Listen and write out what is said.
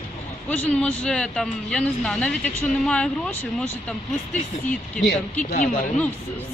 Кожен може там, я не знаю, навіть якщо немає грошей, може там плести сітки, там кікімори, ну.